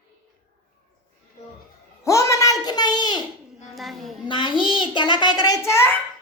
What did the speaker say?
हो म्हणाल की नाही? नाही. नाही. त्याला काय करायचं?